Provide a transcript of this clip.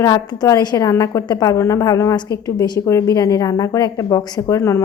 রাতে তো আর এসে রান্না করতে পারবো না, ভাবলাম আজকে একটু বেশি করে বিরিয়ানি রান্না করে একটা বক্সে করে নর্মাল।